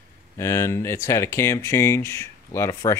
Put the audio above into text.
And it's had a cam change, a lot of fresh